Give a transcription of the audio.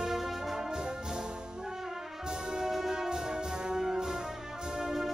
(no speech)